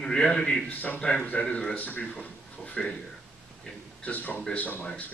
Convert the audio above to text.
In reality, sometimes that is a recipe for failure, just from based on my experience.